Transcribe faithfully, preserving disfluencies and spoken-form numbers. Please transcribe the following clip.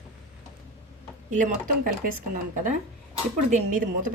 ఇలా మొత్తం కలిపేసుకున్నాం కదా. ఇప్పుడు దీని మీద మూత.